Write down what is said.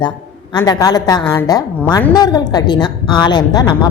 அந்த காலத்தை ஆண்ட மன்னர்கள் கட்டின ஆலயம் தான் நம்ம.